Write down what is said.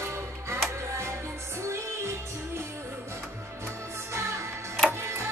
After I've been sweet to you. Stop.